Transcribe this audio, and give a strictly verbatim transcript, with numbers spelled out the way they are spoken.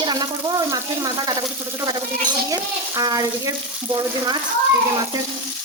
রান্না করবো ওই মাছের মাথা কাটাকুটি, ছোটো ছোটো কাটাকুটিগুলো দিয়ে, আর এদিকে বড় যে মাছ, এই যে মাছের।